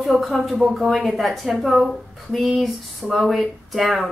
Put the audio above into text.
Feel comfortable going at that tempo, please slow it down.